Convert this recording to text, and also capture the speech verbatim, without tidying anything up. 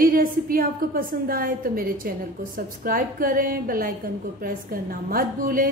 मेरी रेसिपी आपको पसंद आए तो मेरे चैनल को सब्सक्राइब करें, बेल आइकन को प्रेस करना मत भूलें।